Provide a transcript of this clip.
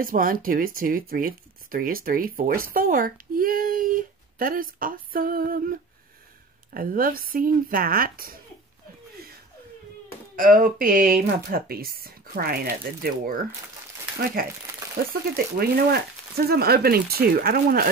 Is 1, 2 is 2, 3 is 3, 4 is 4. Yay! That is awesome. I love seeing that. Opie, my puppy's crying at the door. Okay, let's look at the, well, you know what? Since I'm opening two, I don't want to